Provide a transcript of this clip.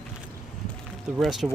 The rest of